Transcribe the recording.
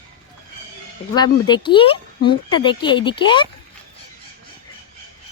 একবার দেখি মুখটা দেখি এইদিকে।